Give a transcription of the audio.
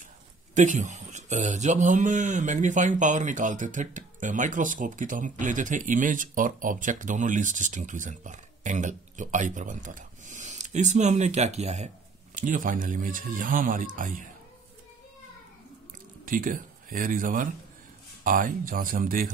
देखिए, जब हम मैग्नीफाइंग पावर निकालते थे माइक्रोस्कोप की तो हम लेते थे इमेज और ऑब्जेक्ट दोनों least distinct vision पर, एंगल जो आई पर बनता था। इसमें हमने क्या किया है, ये फाइनल इमेज है, यहां हमारी आई है, ठीक है, here is our आई जहां से हम देख।